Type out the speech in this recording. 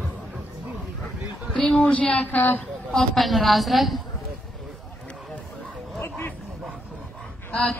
Tri mužjaka, open razred. A.